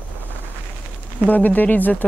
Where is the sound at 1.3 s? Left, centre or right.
Left.